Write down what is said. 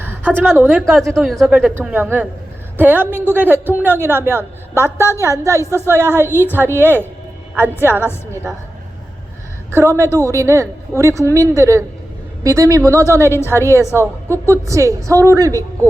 하지만 오늘까지도 윤석열 대통령은 대한민국의 대통령이라면 마땅히 앉아 있었어야 할 이 자리에 앉지 않았습니다. 그럼에도 우리는, 우리 국민들은 믿음이 무너져 내린 자리에서 꿋꿋이 서로를 믿고